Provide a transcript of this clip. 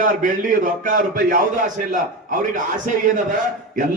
ಬೆಳ್ಳಿ, ರೊಕ್ಕ, ರೂಪಾಯಿ ಯಾವ್ದು ಆಸೆ ಇಲ್ಲ. ಅವ್ರಿಗೆ ಆಸೆ ಏನದ? ಎಲ್ಲ.